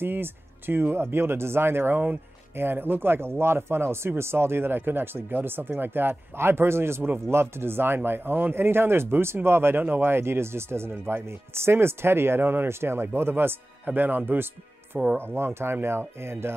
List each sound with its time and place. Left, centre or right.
0.0 s speech: right